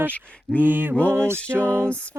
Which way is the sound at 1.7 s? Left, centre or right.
Right.